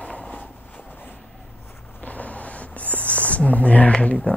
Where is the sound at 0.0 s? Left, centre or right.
Left.